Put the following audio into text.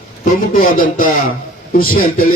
ಪ್ರಮುಖವಾದಂತ ಕೃಷಿ ಅಂತೇಳಿ.